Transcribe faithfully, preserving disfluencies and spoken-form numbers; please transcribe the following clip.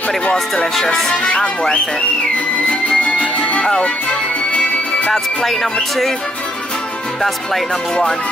But it was delicious and worth it. Oh, that's plate number two. That's plate number one.